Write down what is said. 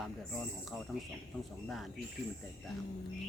ความเดือดร้อนของเขาทั้งสองด้านที่มันแตกต่าง